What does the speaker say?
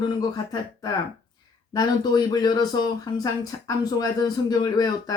것 같았다. 나는 또 입을 열어서 항상 암송하던 성경을 외웠다.